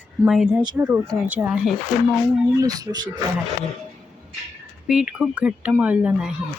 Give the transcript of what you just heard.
मैद्याच्या रोट्या ज्या आहेत ते मऊ आणि लुसलुशीत राहतील. पीठ खूप घट्ट मळलं नाही.